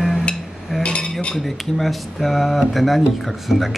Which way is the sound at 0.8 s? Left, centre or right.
Left.